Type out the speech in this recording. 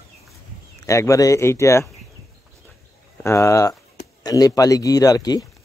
একবারে এইটা নেপালি গির আর কি।